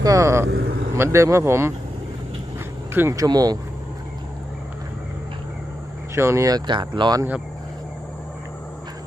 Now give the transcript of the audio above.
ก็เหมือนเดิมครับผม ครึ่งชั่วโมง ช่วงนี้อากาศร้อนครับ